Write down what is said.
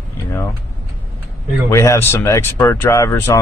You know, we have some expert drivers on.